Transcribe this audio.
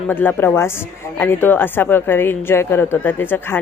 मधला प्रवास आणि तो असा प्रकारे एन्जॉय करत होता. त्याचं.